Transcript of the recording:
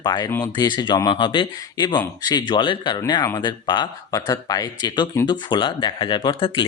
পায়ের মধ্যে এসে জমা হবে এবং সেই জলের কারণে আমাদের পা অর্থাৎ পায়ের চেটো কিন্তু ফোলা দেখা যাবে, অর্থাৎ।